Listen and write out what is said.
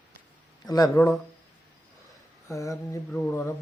അല്ലേ ബ്രൂണോ? കാരണം ബ്രൂണോനെ.